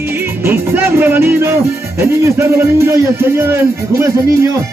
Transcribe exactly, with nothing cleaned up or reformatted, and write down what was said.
Isaac Robalino, el niño Isaac Robalino y el señor, el, ¿cómo es el niño?